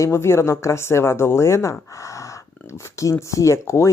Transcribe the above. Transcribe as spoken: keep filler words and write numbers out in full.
Неймовірно красива долина, в кінці якої.